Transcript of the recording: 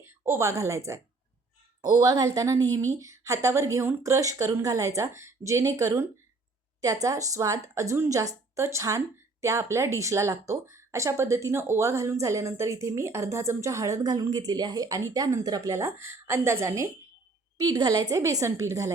ओवा घालायचा आहे. ओवा घालताना नेहमी हातावर घेऊन क्रश करून घालायचा, जेणेकरून त्याचा स्वाद अजून जास्त छान त्या आपल्या डिशला लागतो. अशा पद्धतीनं ओवा घालून झाल्यानंतर इथे मी अर्धा चमचा हळद घालून घेतलेली आहे आणि त्यानंतर आपल्याला अंदाजाने पीठ घालायचं आहे, बेसन पीठ घालायचं.